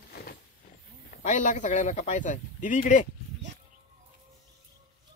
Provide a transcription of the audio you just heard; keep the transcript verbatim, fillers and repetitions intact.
पाहिला का सगळ्यांना का पाहायचं आहे? दीदी इकडे.